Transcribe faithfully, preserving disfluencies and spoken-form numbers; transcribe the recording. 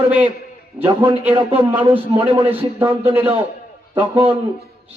করবে। যখন এরকম মানুষ মনে মনে সিদ্ধান্ত নিল, তখন।